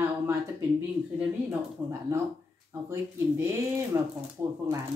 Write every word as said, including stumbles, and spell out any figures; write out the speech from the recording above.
ออกมาจะเป็นวิ่งคือแนวนี้เนาะพวกหลานเนาะเอาเคยกินเด้มาของโปรดพวกหลาน。